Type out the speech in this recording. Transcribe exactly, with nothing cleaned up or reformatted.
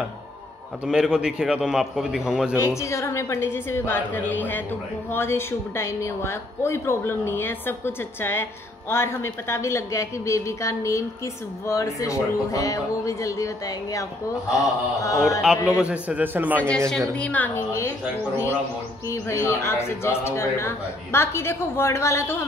हाँ, तो मेरे को दिखेगा तो मैं आपको भी दिखाऊंगा जरूर। एक चीज और, हमने पंडित जी से भी बात कर ली है, तो बहुत ही शुभ टाइम में हुआ है, कोई प्रॉब्लम नहीं है, सब कुछ अच्छा है। और हमें पता भी लग गया कि बेबी का नेम किस वर्ड से शुरू है, वो भी जल्दी बताएंगे आपको। हाँ, हाँ, और आप लोगों से सजेशन मांगेंगे, सजेशन भी मांगेंगे वो भी कि भाई आप सजेस्ट करना। बाकी देखो वर्ड वाला तो हम।